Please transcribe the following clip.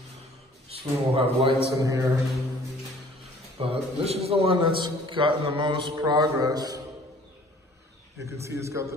Soon we'll have lights in here. But this is the one that's gotten the most progress. You can see it's got the